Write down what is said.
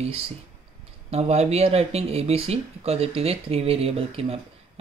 Now why we are writing ABC? Because it is a three variable keymap.